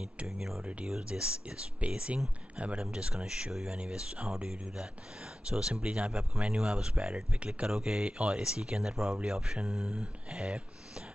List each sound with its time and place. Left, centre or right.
0.8 s speech: centre